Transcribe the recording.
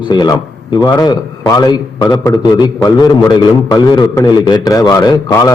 செய்யலாம். இவ்வாறு பாலை பதப்படுத்துவதை பல்வேறு முறைகளும் பல்வேறு வெப்பநிலைக்கு ஏற்றவாறு கால.